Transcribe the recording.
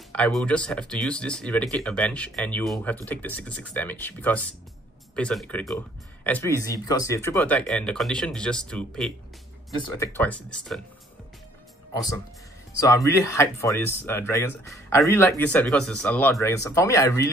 I will just have to use this Eradicate Avenge, and you will have to take the 66 damage because based on the critical. And it's pretty easy because you have triple attack and the condition is just to pay, just to attack twice in this turn. Awesome. So I'm really hyped for these dragons. I really like this set because there's a lot of dragons. For me, I really